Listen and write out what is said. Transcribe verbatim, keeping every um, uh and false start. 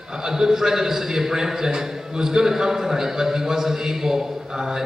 A good friend of the city of Brampton who was going to come tonight, but he wasn't able uh,